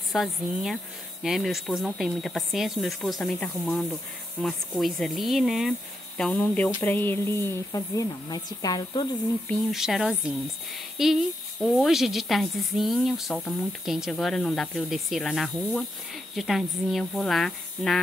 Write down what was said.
Sozinha, né? Meu esposo não tem muita paciência, meu esposo também tá arrumando umas coisas ali, né? Então não deu pra ele fazer não, mas ficaram todos limpinhos, cheirosinhos. E hoje de tardezinha, o sol tá muito quente agora, não dá pra eu descer lá na rua. De tardezinha eu vou lá na